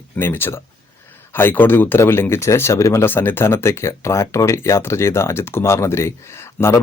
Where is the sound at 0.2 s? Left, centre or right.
Left.